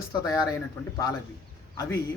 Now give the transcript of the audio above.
తయారైనటువంటి పాలవి. అవి.